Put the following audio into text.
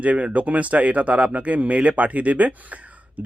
যে ডকুমেন্টসটা, এটা তারা আপনাকে মেইলে পাঠিয়ে দেবে।